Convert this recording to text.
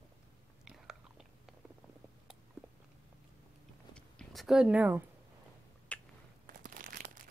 It's good now.